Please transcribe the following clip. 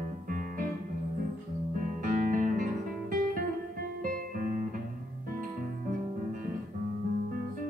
(no speech)